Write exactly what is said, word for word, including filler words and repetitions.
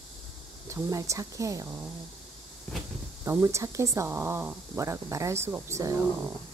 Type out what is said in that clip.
정말 착해요. 너무 착해서 뭐라고 말할 수가 없어요.